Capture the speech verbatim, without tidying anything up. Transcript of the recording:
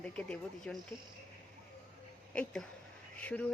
ওদেরকে দেবো দুজনকে। এই তো শুরু।